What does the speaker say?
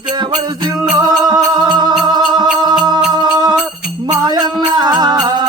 దేవడిసిందో మాయన్న.